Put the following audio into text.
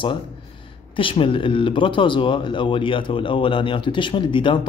تشمل ال protozoa الأوليات أو الأولانيات، وتشمل الديدان.